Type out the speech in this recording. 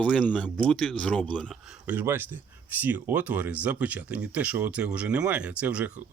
Повинна бути зроблена. Ви ж бачите, всі отвори запечатані. Те, що оце вже немає, це вже.